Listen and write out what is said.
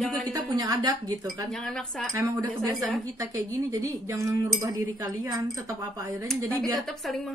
Juga kita punya adat gitu kan. Jangan maksa. Memang udah kebiasaan Biasa aja. Kita kayak gini, jadi jangan merubah diri kalian, tetap apa adanya. Jadi biar Tapi tetap saling.